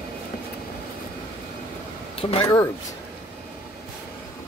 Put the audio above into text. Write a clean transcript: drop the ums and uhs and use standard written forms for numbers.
To my herbs.